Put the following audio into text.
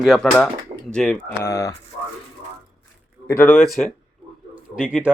আপনারা যে এটা রয়েছে ডিকিটা।